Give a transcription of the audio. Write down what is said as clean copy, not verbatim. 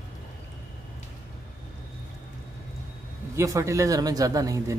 ये फर्टिलाइज़र हमें ज़्यादा नहीं देना।